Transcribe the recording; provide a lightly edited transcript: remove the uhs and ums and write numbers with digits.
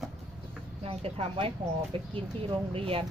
นางจะทำไว้ห่อไปกินที่โรงเรียน